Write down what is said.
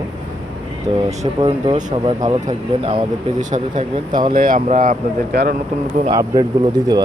তো সে পর্যন্ত সবাই ভালো থাকবেন, আমাদের পেজের সাথে থাকবেন, তাহলে আমরা আপনাদেরকে আরও নতুন নতুন আপডেটগুলো দিতে পারব।